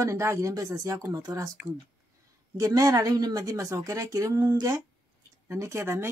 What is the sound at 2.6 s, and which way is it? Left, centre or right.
Speech, right.